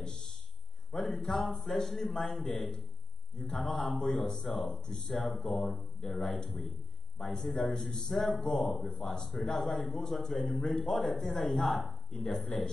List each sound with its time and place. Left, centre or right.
0.0 s a sound: centre
1.7 s a man's voice: centre
4.8 s a man's voice: centre
5.1 s a man's voice: centre
11.7 s a man's voice: centre
12.1 s speech: centre